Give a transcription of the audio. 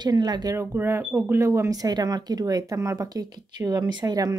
লাগের, ওগুলাও আমি চাইরাম আর কি রুয়াইতাম, আর বাকি কিচ্ছু আমি চাইরাম।